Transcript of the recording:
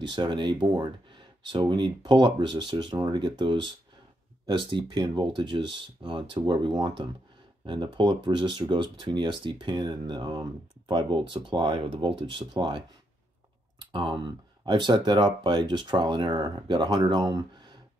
57A board. So we need pull-up resistors in order to get those SD pin voltages to where we want them. And the pull-up resistor goes between the SD pin and the 5-volt supply, or the voltage supply. I've set that up by just trial and error. I've got a 100 ohm